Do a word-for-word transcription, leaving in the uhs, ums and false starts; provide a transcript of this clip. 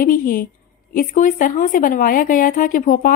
भी है। इसको इस तरह से बनवाया गया था कि भोपाल।